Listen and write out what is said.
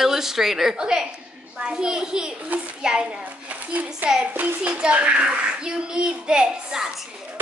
Illustrator. Okay. He's, yeah, I know. He said, BTW, you need this. That's you.